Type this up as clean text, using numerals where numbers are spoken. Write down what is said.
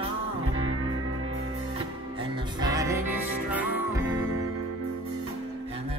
And the fighting is strong. And the